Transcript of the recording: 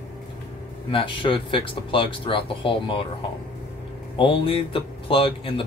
And that should fix the plugs throughout the whole motorhome. Only the plug in the